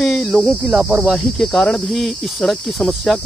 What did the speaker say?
लोगों की लापरवाही के कारण भी इस सड़क की समस्या।